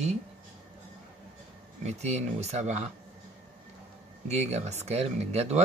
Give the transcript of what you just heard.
207 جيجا باسكال من الجدول.